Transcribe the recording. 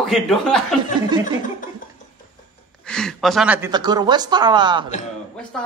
Gendongan. Masa nek ditegur wis ta lah. Wis ta.